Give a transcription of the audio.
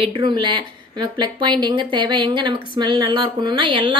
பெட்ரூமில் நமக்கு plug point எங்கே தேவை, எங்கே நமக்கு ஸ்மெல் நல்லா இருக்கணும்னா எல்லா